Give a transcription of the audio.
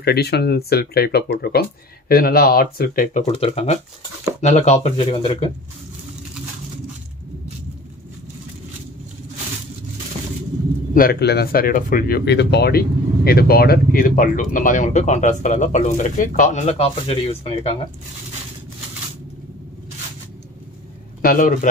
Traditional silk டைப்பில் போட்டிருக்கோம். இது நல்லா ஆர்ட் சில்க் டைப்பில் கொடுத்துருக்காங்க. நல்ல காப்பர் ஜரி வந்திருக்கு. இந்த இருக்குல்ல, இந்த சாரியோட ஃபுல் வியூ. இது பாடி, இது பார்டர், இது பல்லு. இந்த மாதிரி உங்களுக்கு கான்ட்ராஸ்ட் கலரில் பல்லு வந்திருக்கு. நல்ல காப்பர் ஜரி யூஸ் பண்ணியிருக்காங்க. நல்ல ஒரு